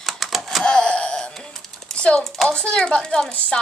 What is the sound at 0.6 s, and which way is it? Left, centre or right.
A child's voice, centre.